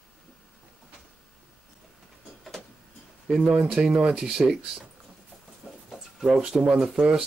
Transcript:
In 1996, Roulston won the first